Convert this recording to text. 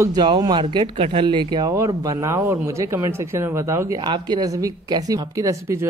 जाओ मार्केट, कटहल लेके आओ और बनाओ और मुझे कमेंट सेक्शन में बताओ कि आपकी रेसिपी कैसी, आपकी रेसिपी जो।